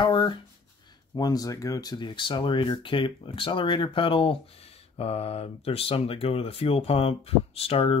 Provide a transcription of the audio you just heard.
Power, ones that go to the accelerator pedal. There's some that go to the fuel pump, starter.